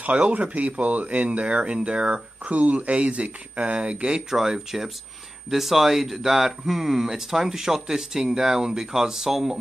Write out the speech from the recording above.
Toyota people in their cool ASIC gate drive chips decide that, it's time to shut this thing down because some